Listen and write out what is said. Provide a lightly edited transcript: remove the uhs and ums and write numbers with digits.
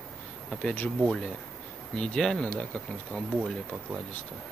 Опять же, более. Не идеально, да, как он сказал, более покладисто.